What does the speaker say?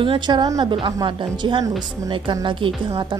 Pengacara Nabil Ahmad dan Jihan Nus menaikkan lagi kehangatan.